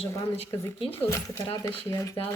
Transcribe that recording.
Вже баночка закінчилась, така рада, що я взяла.